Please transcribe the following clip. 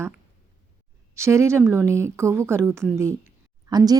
శరీరంలోని కొవ్వు కరుగుతుంది. అంజీరా.